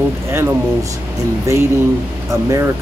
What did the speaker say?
Animals invading America.